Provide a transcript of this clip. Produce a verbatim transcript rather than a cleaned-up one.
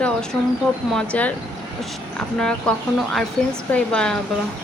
অসম্ভব মজার। আপনারা কখনো আর ফ্রেঞ্চ ফ্রাই বা।